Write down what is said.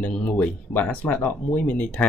នឹង1។ បាទ ស្មើដក1មានន័យថា